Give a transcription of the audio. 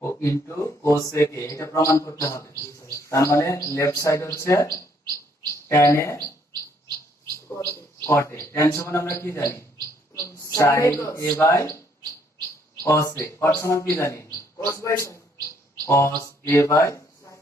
Into cosec A, এটা প্রমাণ করতে হবে। তার মানে লেফট সাইড হচ্ছে tan A cot A। Tan সমান আমরা কি জানি? Sin A by cos A। Cot সমান কি জানি? Cos by sin. Cos A by